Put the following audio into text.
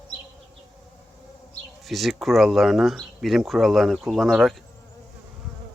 Fizik kurallarını, bilim kurallarını kullanarak.